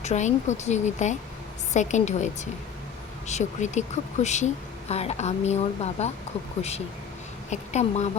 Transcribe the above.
Drawing প্রতিযোগিতায় second হয়েছে। সুকৃতি খুব খুশি আর আমি ওর বাবা খুব খুশি। একটা মা।